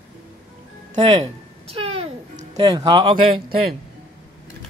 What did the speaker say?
Ten. Ten. Ten，好，OK，ten。